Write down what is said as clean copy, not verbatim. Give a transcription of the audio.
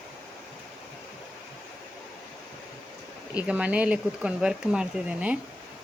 ಈಗ ಮನೆಯಲ್ಲೇ ಕೂತ್ಕೊಂಡು ವರ್ಕ್ ಮಾಡ್ತಿದ್ದೇನೆ.